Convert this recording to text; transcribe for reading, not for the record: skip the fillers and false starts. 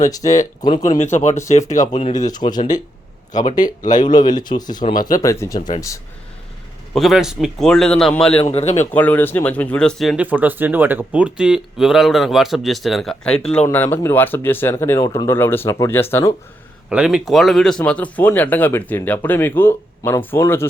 నచ్చితే కొనుక్కొని మీతో పాటు సేఫ్టీగా పుంజుని ఇంటికి తెచ్చుకోవచ్చండి. కాబట్టి లైవ్లో వెళ్ళి చూసి తీసుకుని మాత్రమే ప్రయత్నించండి friends. Okay friends, మీకు కోళ్ళు ఏదైనా అమ్మాలి అనుకుంటే కనుక మీ కోళ్ళ వీడియోస్ని మంచి మంచి వీడియోస్ తీయండి, ఫొటోస్ తీయండి. వాటి యొక్క పూర్తి వివరాలు కూడా నాకు వాట్సాప్ చేస్తే కనుక, టైటిల్లో ఉన్న నెంబర్కి మీరు వాట్సాప్ చేస్తే కనుక నేను ఒక 2 రోజుల వీడియోస్ని అప్లోడ్ చేస్తాను. అలాగే మీ కోళ్ళ వీడియోస్ని మాత్రం ఫోన్ని అడ్డంగా పెడితేయండి, అప్పుడే మీకు మనం ఫోన్లో చూసి.